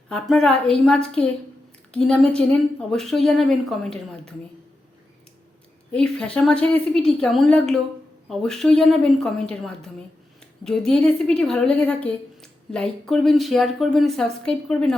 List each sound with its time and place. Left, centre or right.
0.1 s a woman's voice: centre
5.9 s a woman's voice: centre